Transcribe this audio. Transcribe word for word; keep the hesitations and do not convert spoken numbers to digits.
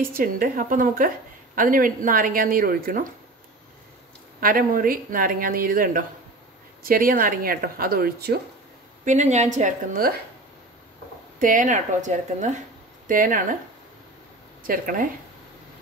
ഉണ്ട്. അപ്പോൾ നമുക്ക് അതിന് വേണ്ടി നാരങ്ങാനീര് ഒഴിക്കണം. അരമുറി നാരങ്ങാനീര് ഇതുണ്ടോ, ചെറിയ നാരങ്ങ കേട്ടോ, അതൊഴിച്ചു. പിന്നെ ഞാൻ ചേർക്കുന്നത് തേനാട്ടോ ചേർക്കുന്നത്, തേനാണ് ചേർക്കണേ.